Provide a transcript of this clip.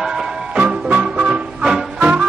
(no speech)